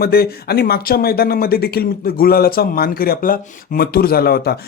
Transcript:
आणि मागच्या मैदानामध्ये देखील गुलालाचा मानकरी आपला मथुर झाला होता.